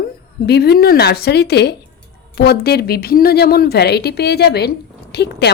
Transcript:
বিভিন্ন নার্সারিতে পদ্মের বিভিন্ন যেমন ভ্যারাইটি পেয়ে যাবেন, ঠিক।